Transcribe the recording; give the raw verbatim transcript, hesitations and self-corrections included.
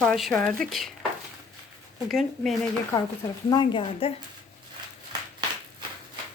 Sipariş verdik. Bugün M N G Kargo tarafından geldi.